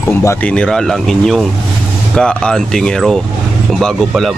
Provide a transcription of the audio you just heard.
Kumbate Niral ang inyong ka-antingero. Kung bago pa lang